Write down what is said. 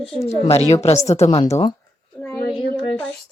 మరియు ప్రస్తుతమందు. మరియు.